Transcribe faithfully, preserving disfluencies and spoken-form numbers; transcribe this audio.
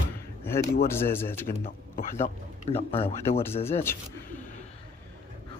هادي ورزازات قلنا وحده، لا آه وحده ورزازات.